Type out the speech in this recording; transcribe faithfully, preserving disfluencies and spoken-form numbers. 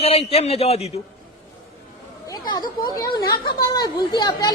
કરાવીને કેમ ન જવા દીધું? એક આધું કોક એવું ના ખબર હોય, ભૂલથી આપણે.